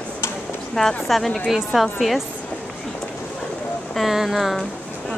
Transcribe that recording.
About 7 degrees Celsius. And